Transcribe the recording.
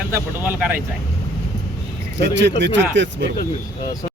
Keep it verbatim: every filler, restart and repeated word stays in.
त्यांचा फुटबॉल करायचा आहे. निश्चित निश्चित तेच बरोबर. एकच मिनिट. अ,